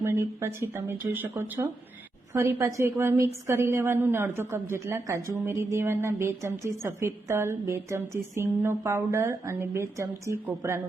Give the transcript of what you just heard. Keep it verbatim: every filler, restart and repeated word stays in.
Minute પછી તમે જોઈ શકો છો, ફરી પાછું એકવાર મિક્સ કરી લેવાનું ને અડધો કપ જેટલા કાજુ ઉમેરી દેવાના, બે ચમચી સફેદ તલ, બે ચમચી સિંગનો પાવડર અને બે ચમચી કોપરાનું.